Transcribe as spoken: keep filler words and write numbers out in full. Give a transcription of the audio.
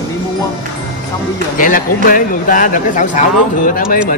Đi mua xong bây giờ vậy là cũng mê người ta rồi, cái xạo xạo đổ thừa ta mê mình.